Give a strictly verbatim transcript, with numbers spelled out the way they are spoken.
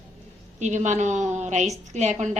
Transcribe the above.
ఇవి మనం రైస్ లేకుండా.